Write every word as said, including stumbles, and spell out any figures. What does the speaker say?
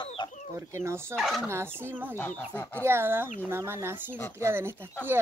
Porque nosotros nacimos y fui criada, mi mamá nacida y criada en estas tierras.